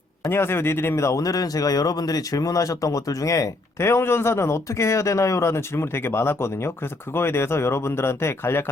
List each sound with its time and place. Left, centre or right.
0.3 s speech: left
3.8 s speech: left